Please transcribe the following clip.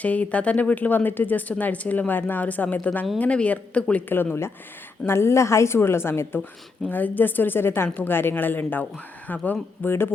പക്ഷേ ഇത്താത്തന്റെ വീട്ടിൽ വന്നിട്ട് ജസ്റ്റ് ഒന്ന് അടിച്ചെല്ലാം വരുന്ന ആ ഒരു സമയത്തൊന്നും അങ്ങനെ വിയർത്ത് കുളിക്കലൊന്നുമില്ല. നല്ല ഹൈ ചൂടുള്ള സമയത്തും ജസ്റ്റ് ഒരു ചെറിയ തണുപ്പും കാര്യങ്ങളെല്ലാം ഉണ്ടാവും. അപ്പം വീട്.